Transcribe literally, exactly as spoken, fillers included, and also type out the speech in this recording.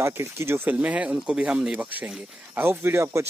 खिड़की जो फिल्में हैं उनको भी हम नहीं बख्शेंगे। I hope video आपको।